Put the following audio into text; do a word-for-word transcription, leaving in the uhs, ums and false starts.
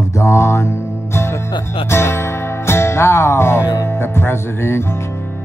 Dawn. Now the president.